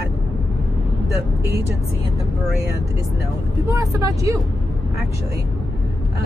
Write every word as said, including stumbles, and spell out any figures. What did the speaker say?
The agency and the brand is known. People ask about you, actually.